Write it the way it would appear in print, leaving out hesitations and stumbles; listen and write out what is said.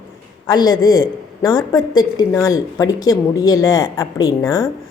அல்லது 48 நாள் படிக்க முடியலை அப்படின்னா.